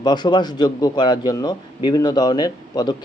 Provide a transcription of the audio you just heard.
বসবাসযোগ্য করার জন্য বিভিন্ন ধরনের পদক্ষেপ।